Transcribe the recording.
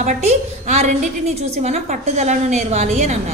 కాబట్టి ఆ రెండింటిని చూసి మనం పట్టుదలను నేర్వాలి అని అన్నారు.